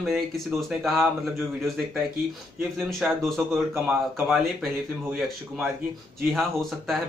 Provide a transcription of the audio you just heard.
मेरे किसी दोस्त ने कहा, मतलब जो वीडियोस देखता है, कि ये फिल्म शायद 200 करोड़ कमा ले, पहली फिल्म होगी अक्षय कुमार की। जी हाँ, हो सकता है।